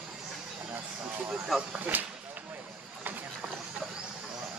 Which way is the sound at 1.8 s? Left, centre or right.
Right.